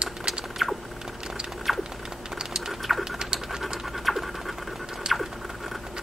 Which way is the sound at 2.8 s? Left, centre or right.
Centre.